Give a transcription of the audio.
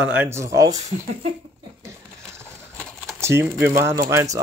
Eins noch auf. Team, wir machen noch eins.